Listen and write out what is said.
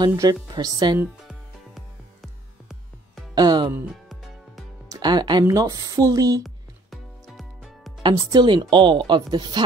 100%. I'm not fully, I'm still in awe of the